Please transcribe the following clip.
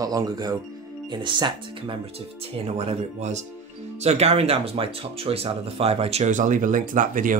Not long ago in a set commemorative tin or whatever it was. So Garindan was my top choice out of the 5 I chose. I'll leave a link to that video